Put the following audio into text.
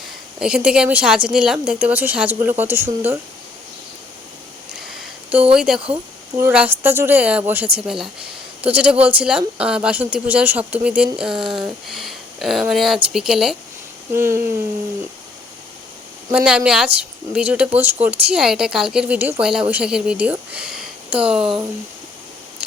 এখান থেকে আমি সাজ নিলাম, দেখতে পাচ্ছ সাজগুলো কত সুন্দর। তো ওই দেখো পুরো রাস্তা জুড়ে বসেছে মেলা। তো যেটা বলছিলাম, বাসন্তী পূজার সপ্তমী দিন, মানে আজ বিকেলে, মানে আমি আজ ভিডিওটা পোস্ট করছি আর এটা কালকের ভিডিও, পয়লা বৈশাখের ভিডিও। তো।